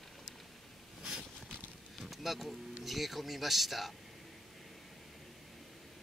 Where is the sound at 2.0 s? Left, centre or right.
Centre.